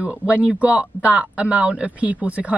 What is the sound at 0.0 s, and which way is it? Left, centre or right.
Speech, right.